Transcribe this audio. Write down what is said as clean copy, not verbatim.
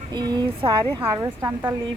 ఈసారి హార్వెస్ట్ అంతా లీఫ్.